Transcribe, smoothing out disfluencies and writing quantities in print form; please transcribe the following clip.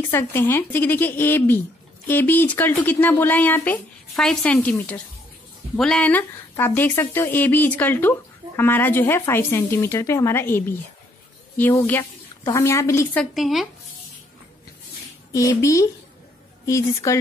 लिख सकते हैं। जैसे कि देखिए AB equal to कितना बोला है यहाँ पे, 5 सेंटीमीटर बोला है ना, तो आप देख सकते हो AB equal to हमारा जो है 5 सेंटीमीटर पे हमारा AB है, ये हो गया। तो हम यहाँ पे लिख सकते हैं AB is equal.